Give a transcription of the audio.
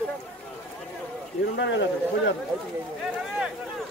నేనున్నాను కదా.